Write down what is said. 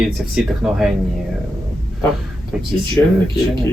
Всі техногенні Так, якісь чинники, які